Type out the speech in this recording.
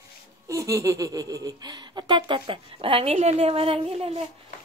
แต่มาทางนี้เร็วๆมาทางนี้เร็วๆ